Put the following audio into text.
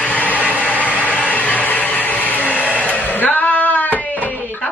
Rồi.